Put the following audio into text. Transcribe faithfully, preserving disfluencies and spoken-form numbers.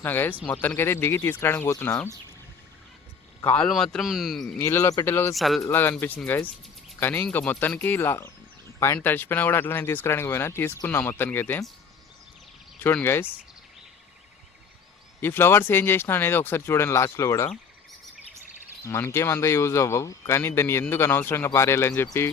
Guys, మొత్తానికైతే దిగి తీసుకురావడానికి పోతున్నా. కాళ్ళు మాత్రం నీళ్ళలో పెట్టేలో చల్లగా అనిపించింది గైస్. కానీ ఇంకా మొత్తానికి లా పాయింట్ తడిచిపోయినా కూడా అట్లా నేను తీసుకురావడానికి పోయినా, తీసుకున్నా మొత్తానికైతే. చూడండి గైస్, ఈ ఫ్లవర్స్ ఏం చేసినా అనేది ఒకసారి చూడండి లాస్ట్లో కూడా. మనకేం అంత యూజ్ అవ్వవు, కానీ దాన్ని ఎందుకు అనవసరంగా పారేయాలని చెప్పి.